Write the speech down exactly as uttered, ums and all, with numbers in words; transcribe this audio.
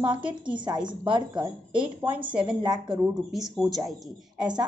Market की size बढ़कर आठ पॉइंट सात लाख करोड़ रुपीस हो जाएगी, ऐसा।